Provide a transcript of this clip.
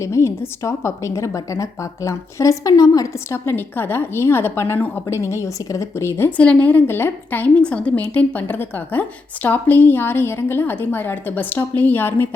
இந்த ஸ்டாப் அப்படிங்கிற பட்டனை பார்க்கலாம். ப்ரெஸ் பண்ணாமல் அடுத்த ஸ்டாப்பில் நிற்காதா, ஏன் அதை பண்ணணும் அப்படின்னு நீங்கள் யோசிக்கிறது புரியுது. சில நேரங்களில் டைமிங்ஸை வந்து மெயின்டைன் பண்ணுறதுக்காக ஸ்டாப்லேயும் யாரும் இறங்கலை, அதே மாதிரி அடுத்த பஸ் ஸ்டாப்லேயும் யாருமே.